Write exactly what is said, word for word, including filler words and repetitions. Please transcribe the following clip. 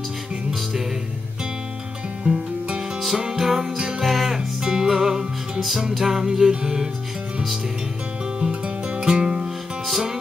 Instead. Sometimes it lasts in love, and sometimes it hurts instead. Sometimes.